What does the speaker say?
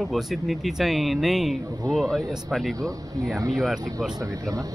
घोषित नीति चाहिँ नै हो यसपालिको कि हामी यो आर्थिक वर्षभित्रमा।